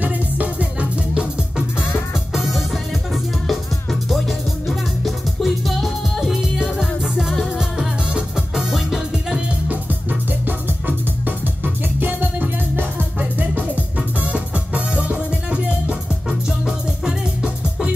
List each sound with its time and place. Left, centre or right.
0.0 s music: right
2.3 s music: centre
9.7 s music: right; by 17.9 s centre